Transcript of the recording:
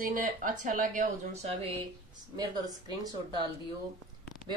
इन्हें अच्छा लग्या हो जुन सा भी मेरे धोरै स्क्रीनशॉट डाल दियो।